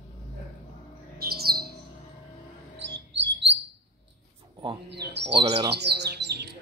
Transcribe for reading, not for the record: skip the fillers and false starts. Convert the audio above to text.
Ó, ó galera, ó.